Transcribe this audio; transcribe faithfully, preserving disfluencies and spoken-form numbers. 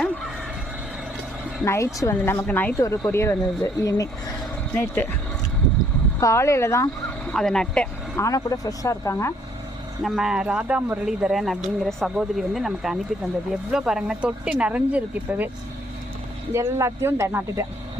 Night வந்து நமக்கு night ஒரு கொரியர் வந்தது ஈவினிங். நேற்று காலையில் தான் அதை நட்டேன். ஆனால் கூட ஃப்ரெஷ்ஷாக இருக்காங்க. நம்ம ராதா முரளிதரன் அப்படிங்கிற சகோதரி வந்து நமக்கு அனுப்பி தந்தது. எவ்வளோ பாருங்களேன், தொட்டி நிறைஞ்சிருக்கு இப்போவே. எல்லாத்தையும் நட்டுட்டேன்.